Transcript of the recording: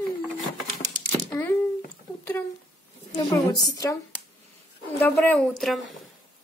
Утром. Доброе утро, сестра. Доброе утро.